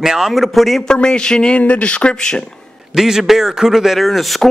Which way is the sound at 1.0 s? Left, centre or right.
Centre.